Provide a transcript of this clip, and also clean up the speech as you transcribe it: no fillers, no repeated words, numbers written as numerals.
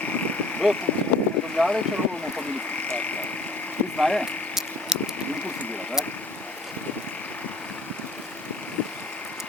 Ви повідомляли черговому по міліції? Так. Він знає? Він в курсі діла, так?